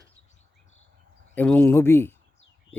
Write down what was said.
এবং নবী।